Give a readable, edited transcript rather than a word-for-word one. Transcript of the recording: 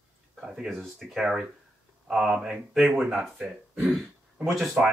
I think it's to carry, and they would not fit, which is fine.